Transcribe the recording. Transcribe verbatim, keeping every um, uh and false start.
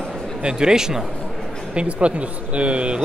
e, durationo, penkis procentus e,